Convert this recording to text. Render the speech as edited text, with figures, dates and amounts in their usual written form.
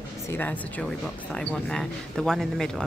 See, there's a jewellery box that I want there. The one in the middle.